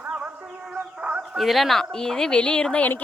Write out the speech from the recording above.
இதெல்லாம் நான் இதே வெளியே இருந்தால் எனக்கு.